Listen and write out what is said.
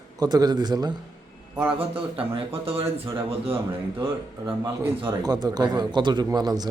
কত করে দিছিল? ওরা কতটা মানে কত করে দিচ্ছে ওটা বলতে পারবো না, কিন্তু ওরা মাল কিনছে ওরাই। কতটুকু মাল আনছে?